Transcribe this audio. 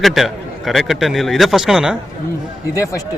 ಕಟ್ಟೆ ಕರೆಕಟ್ಟೆ ನೀಲು ಇದೇ ಫಸ್ಟ್ ಕಣನ? ಇದೇ ಫಸ್ಟ್.